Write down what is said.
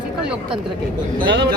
का लोकतंत्र के.